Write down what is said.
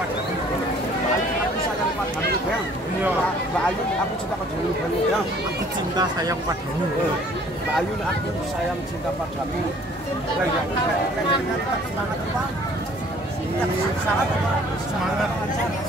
Mbak Ayu, aku sayang padamu, Bang. Iya. Mbak Ayu, aku cinta padamu, Bang. Aku cinta sayang padamu. Mbak Ayu, aku sayang cinta padamu. Semangat, Pak. Semangat. Semangat.